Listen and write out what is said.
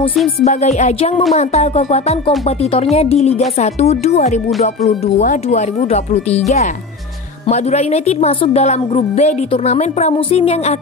Musim sebagai ajang memantau kekuatan kompetitornya di Liga 1 2022-2023. Madura United masuk dalam grup B di turnamen pramusim yang